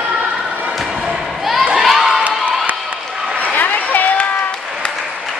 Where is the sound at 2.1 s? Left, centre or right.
Right.